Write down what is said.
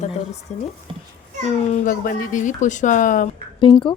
ತೋರಿಸ್ತೀನಿ. ಇವಾಗ ಬಂದಿದ್ದೀವಿ ಪುಷ್ಪ. ಪಿಂಕು.